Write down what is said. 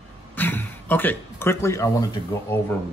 Okay, quickly, I wanted to go over